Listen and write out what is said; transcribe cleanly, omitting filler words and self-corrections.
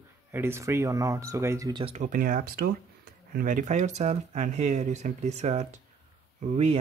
it is free or not. So guys, you just open your app store and verify yourself, and here you simply search